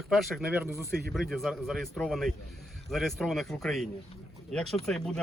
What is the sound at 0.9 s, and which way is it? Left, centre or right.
Speech, right.